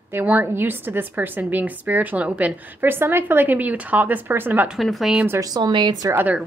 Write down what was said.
They weren't used to this person being spiritual and open. For some, I feel like maybe you taught this person about twin flames or soulmates or other